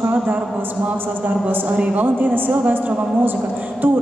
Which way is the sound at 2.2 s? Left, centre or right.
Right.